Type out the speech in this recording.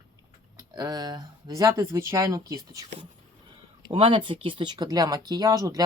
Взяти звичайну кісточку. У мене це кісточка для макіяжу, для